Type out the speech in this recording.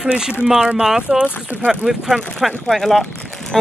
There should be more and more of those because we've planted quite a lot. And